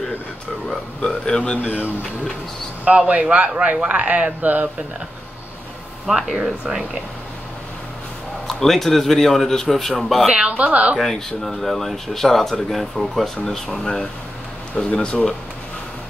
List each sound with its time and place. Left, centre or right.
0.7 s a man's voice: centre
3.1 s speech: right
6.0 s speech: centre
8.5 s a man's voice: centre
10.2 s speech: right
11.0 s speech: centre
14.9 s speech: centre